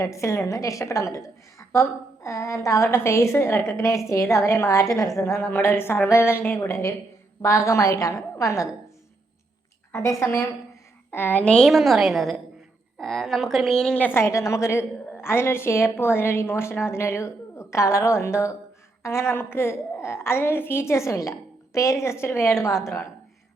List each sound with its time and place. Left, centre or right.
0.0 s a woman's voice: left
5.5 s a woman's voice: left
9.9 s a woman's voice: left
11.1 s a woman's voice: left
11.6 s a woman's voice: centre
14.0 s a woman's voice: left